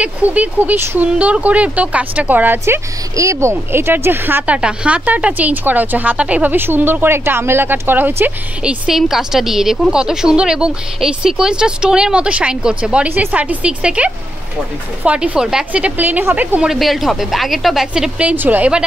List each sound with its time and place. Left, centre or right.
0.0 s speech: right
3.2 s speech: right
4.5 s speech: centre
6.5 s speech: right
8.6 s a woman's voice: centre
13.1 s speech: right
16.7 s a woman's voice: centre
18.3 s speech: right